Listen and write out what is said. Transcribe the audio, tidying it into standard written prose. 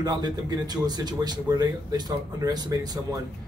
Not let them get into a situation where they start underestimating someone.